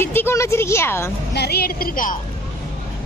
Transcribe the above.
சித்தி கொண்டு வச்சிருக்கியா? நிறைய எடுத்திருக்கா.